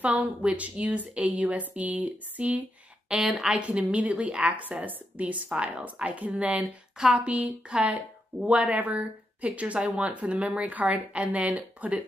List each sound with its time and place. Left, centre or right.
0.0 s a woman's voice: right
3.2 s a woman's voice: centre
3.4 s a woman's voice: right
5.2 s a woman's voice: right